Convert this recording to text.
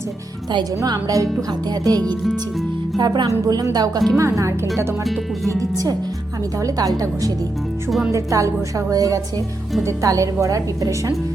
তাই জন্য আমরাও একটু হাতে হাতে এগিয়ে দিচ্ছি। তারপর আমি বললাম, দাও কাকিমা, নারকেলটা তোমার তো কুড়িয়ে দিচ্ছে, আমি তাহলে তালটা ঘষে দিই। শুভমদের তাল ঘষা হয়ে গেছে, ওদের তালের বড়ার প্রিপারেশন।